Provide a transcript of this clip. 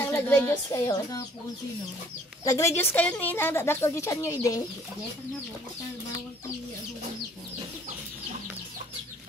Nag-reduce kayo. Nag-reduce kayo ni nang dakol di tiyan nyo ide. Bawal ti.